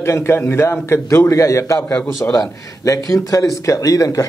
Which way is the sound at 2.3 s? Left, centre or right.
Left.